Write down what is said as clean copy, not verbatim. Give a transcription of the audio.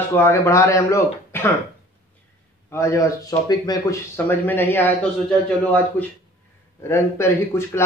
को आगे बढ़ा रहे हैं हम लोग। आज टॉपिक में कुछ समझ में नहीं आया तो सोचा चलो आज कुछ रंग पर ही कुछ क्लास।